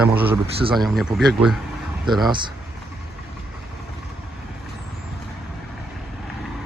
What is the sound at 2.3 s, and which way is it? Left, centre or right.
Speech, centre.